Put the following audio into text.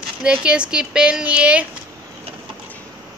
देखिए इसकी पिन ये।